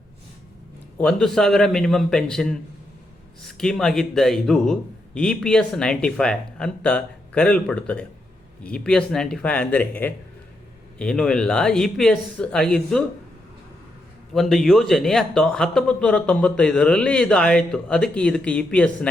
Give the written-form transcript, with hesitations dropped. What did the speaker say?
1000 minimum pension scheme ಆಗಿದ್ದ ಇದು EPS 95 ಅಂತ ಕರೆಯಲ್ಪಡುತ್ತದೆ. EPS 95 ಅಂದರೆ ಏನೂ ಇಲ್ಲ, EPS ಆಗಿದ್ದು ಒಂದು ಯೋಜನೆ. 1995ರಲ್ಲಿ ಇದು ಆಯಿತು. ಅದಕ್ಕೆ ಇದಕ್ಕೆ EPS.